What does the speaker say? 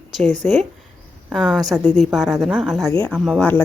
చేసే సద్ది దీపారాధన, అలాగే అమ్మవార్ల.